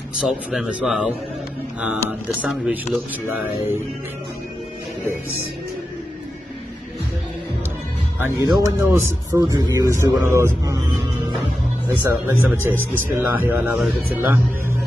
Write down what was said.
Salt for them as well. And the sandwich looks like this. And you know when those food reviewers do one of those, let's have a taste. Bismillah wa ala barakatillah.